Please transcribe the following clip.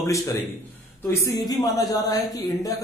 Publish करेगी। तो इससे यह भी माना जा रहा है कि इंडिया।